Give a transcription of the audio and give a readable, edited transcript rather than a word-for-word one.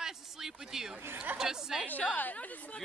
Guys to sleep with you. Just say no.